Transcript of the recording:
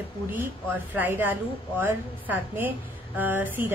पूरी और फ्राइड आलू और साथ में सीरा।